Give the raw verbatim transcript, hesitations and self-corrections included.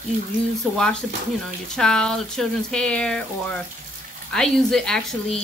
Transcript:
You use to wash, the, you know, your child or children's hair, or I use it actually.